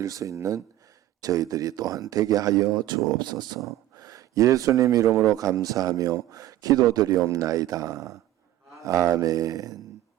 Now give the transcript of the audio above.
수 있는 저희들이 또한 되게 하여 주옵소서. 예수님 이름으로 감사하며 기도드리옵나이다. 아멘.